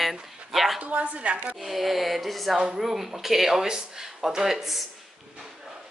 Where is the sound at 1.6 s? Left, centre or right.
Centre.